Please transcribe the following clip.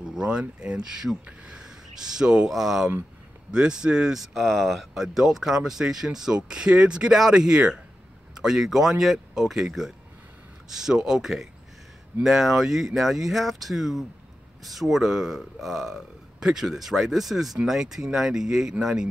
Run and shoot. So this is adult conversation. So kids, get out of here. Are you gone yet? Okay, good. So, okay. Now you have to sort of picture this, right? This is 1998, 99.